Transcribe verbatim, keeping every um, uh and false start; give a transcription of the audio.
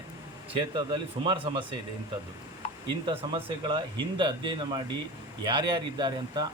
ಕ್ಷೇತ್ರದಲ್ಲಿ ಸುಮಾರು ಸಮಸ್ಯೆ ಇದೆ ಇಂಥದ್ದು. ಇಂಥ ಸಮಸ್ಯೆಗಳ ಹಿಂದೆ ಅಧ್ಯಯನ ಮಾಡಿ ಯಾರ್ಯಾರಿದ್ದಾರೆ ಅಂತ.